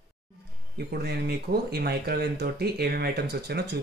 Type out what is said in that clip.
ఇప్పుడు నేను మీకు ఈ మైక్రోవేవ్ తోటి ఏమేమి ఐటమ్స్ వచ్చానో.